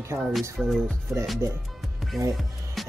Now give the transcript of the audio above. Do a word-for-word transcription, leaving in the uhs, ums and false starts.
Calories for those, for that day, right?